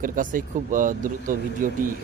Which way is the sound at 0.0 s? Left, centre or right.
Right.